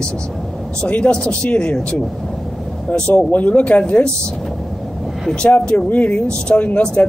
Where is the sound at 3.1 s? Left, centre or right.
Left.